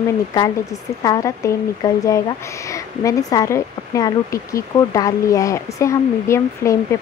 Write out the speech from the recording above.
में निकाल लें, जिससे सारा तेल निकल जाएगा। मैंने सारे अपने आलू टिक्की को डाल लिया है। इसे हम मीडियम फ्लेम पे।